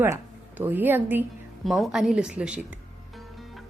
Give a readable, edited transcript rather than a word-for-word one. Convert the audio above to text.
वडा, तोही अगदी मऊ आणि लुसलुशीत.